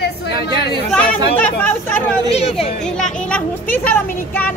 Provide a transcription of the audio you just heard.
Santa Fausta Rodríguez y la justicia dominicana.